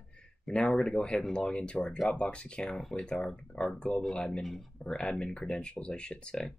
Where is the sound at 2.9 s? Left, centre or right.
Centre.